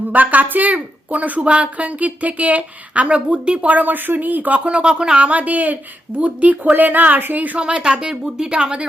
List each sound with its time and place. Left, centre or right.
0.1 s speech: right
7.6 s speech: centre